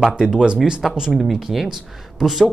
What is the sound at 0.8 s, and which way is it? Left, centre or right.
Speech, centre.